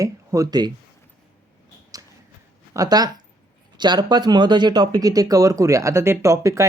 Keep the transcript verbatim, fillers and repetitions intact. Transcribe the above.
होते. आता चार पाच महत्त्वाचे टॉपिक इथे कवर करूया. आता ते टॉपिक काय?